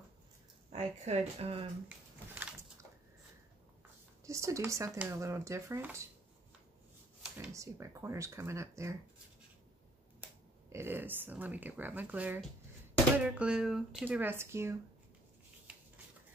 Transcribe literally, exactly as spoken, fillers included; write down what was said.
I could, um, just to do something a little different. Trying to see if my corner's coming up there. It is. So let me get grab my glitter, glitter glue to the rescue.